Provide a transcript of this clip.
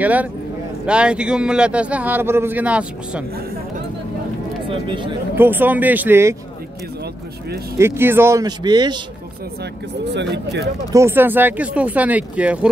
Akalar, laykni gummillatasizlar, har birimizga nasib qilsin. 95lik 265 265 98 92 98 92.